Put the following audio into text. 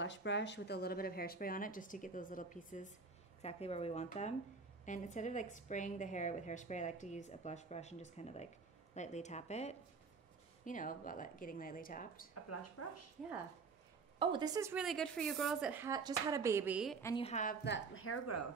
Blush brush with a little bit of hairspray on it just to get those little pieces exactly where we want them. And instead of like spraying the hair with hairspray, I like to use a blush brush and just kind of like lightly tap it. You know, about like getting lightly tapped. A blush brush? Yeah. Oh, this is really good for you girls that just had a baby and you have that hair growth.